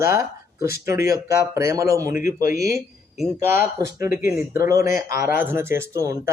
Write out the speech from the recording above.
కృష్ణుడి యొక్క ప్రేమలో మునిగిపోయి ఇంకా కృష్ణుడికి నిద్రలోనే ఆరాధన చేస్తూ ఉంటారు.